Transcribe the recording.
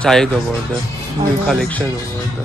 جدید آورده، new collection آورده.